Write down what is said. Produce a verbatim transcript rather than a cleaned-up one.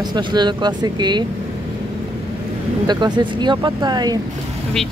Jsme šli do klasiky. Do klasického Pad Thai.